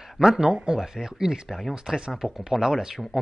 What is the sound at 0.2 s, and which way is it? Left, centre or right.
A woman's voice, centre.